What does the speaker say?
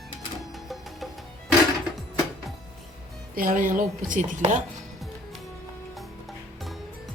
தேவையான உப்பு சேர்த்திக்கலாம்.